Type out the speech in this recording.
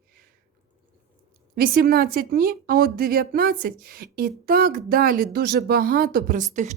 18 ні, а от 19 і так далі дуже багато простих.